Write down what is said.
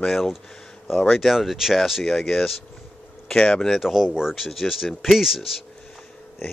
Dismantled, right down to the chassis, I guess. Cabinet, the whole works is just in pieces. And